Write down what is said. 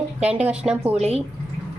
2 കഷ്ണം പുളി.